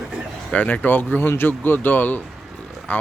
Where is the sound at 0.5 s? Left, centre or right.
Centre.